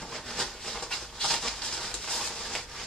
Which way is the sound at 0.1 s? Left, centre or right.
Centre.